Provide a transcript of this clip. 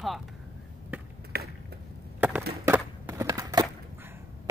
Hop.